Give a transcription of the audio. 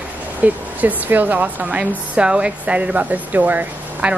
It just feels awesome. I'm so excited about this door. I don't